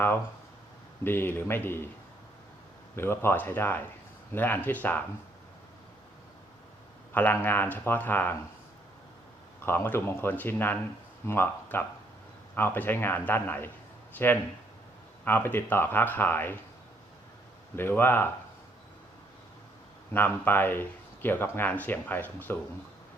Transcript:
ดีหรือไม่ดี หรือว่าพอใช้ได้ และอันที่ 3 พลังงานเฉพาะทาง ของวัตถุมงคลชิ้นนั้นเหมาะกับเอาไปใช้งานด้านไหน เช่น เอาไปติดต่อค้าขาย หรือว่า นำไปเกี่ยวกับงานเสี่ยงภัยสูงๆ